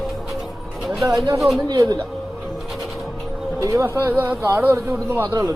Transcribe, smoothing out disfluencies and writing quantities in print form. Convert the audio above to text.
എന്നിട്ട് കഴിഞ്ഞ വർഷം ഒന്നും ചെയ്തില്ല. ഈ വർഷം ഇത് കാട് തെളിച്ച് വിടുന്നു മാത്രമേ ഉള്ളൂ.